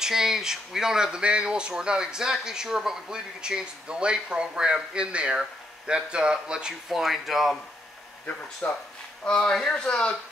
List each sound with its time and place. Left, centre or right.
0.0 s speech: centre
6.9 s speech: centre
8.6 s speech: left
9.5 s speech: centre
9.8 s speech: left